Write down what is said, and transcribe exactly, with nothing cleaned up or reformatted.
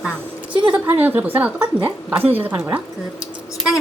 시중에서 파는 그런 보쌈하고 똑같은데? 맛있는 집에서 파는 거랑? 그 식당에.